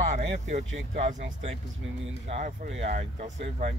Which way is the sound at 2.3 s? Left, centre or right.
Right.